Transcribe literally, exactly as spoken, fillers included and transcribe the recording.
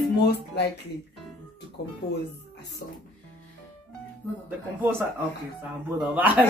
Most likely to compose a song? The composer, okay, so both of us.